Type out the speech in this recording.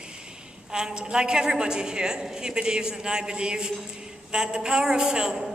And like everybody here, he believes, and I believe, that the power of film